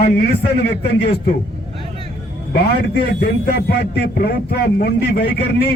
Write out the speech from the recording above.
నిరసన వ్యక్తం చేస్తూ భారతీయ జనతా పార్టీ ప్రభుత్వ మొండి వైఖరిని.